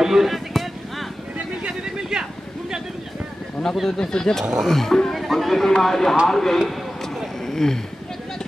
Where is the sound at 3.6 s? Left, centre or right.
Centre.